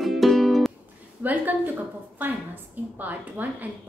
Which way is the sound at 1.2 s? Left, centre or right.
Right.